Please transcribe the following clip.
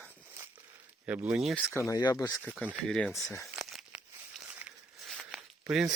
Яблунівська ноябрьська конференція. В принципі,